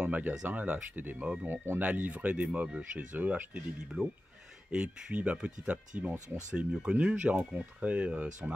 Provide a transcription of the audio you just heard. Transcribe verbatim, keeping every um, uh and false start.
Dans le magasin, elle a acheté des meubles, on, on a livré des meubles chez eux, acheté des bibelots. Et puis bah, petit à petit, on, on s'est mieux connus. J'ai rencontré euh, son